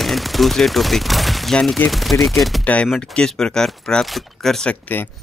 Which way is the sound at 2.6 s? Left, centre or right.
Left.